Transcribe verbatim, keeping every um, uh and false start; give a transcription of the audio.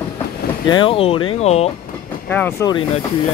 也有五零五开往树林的区间。